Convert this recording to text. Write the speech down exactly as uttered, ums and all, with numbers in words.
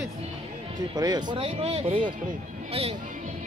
Sí, por ahí es. Por ahí no es. Por ahí es, por ahí. Oye.